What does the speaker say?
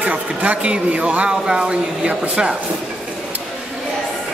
Of Kentucky, the Ohio Valley, and the Upper South.